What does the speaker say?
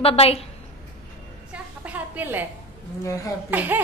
By. അപ്പൊ happy അല്ലേ? ഞാൻ ഹാപ്പി.